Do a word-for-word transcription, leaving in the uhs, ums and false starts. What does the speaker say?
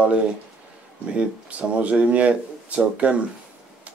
My samozřejmě celkem.